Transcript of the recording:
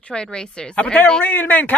Detroit Racers. But they're real men.